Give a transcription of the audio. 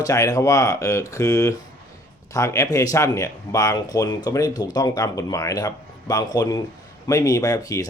ใจนะครับว่าคือ ทางแอปพลิเคชันเนี่ยบางคนก็ไม่ได้ถูกต้องตามกฎหมายนะครับ บางคนไม่มีใบขับขี่